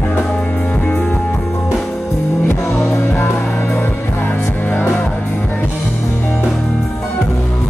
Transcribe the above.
You're alive and that's a lucky thing.